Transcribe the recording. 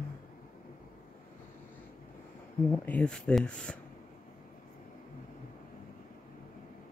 What is this?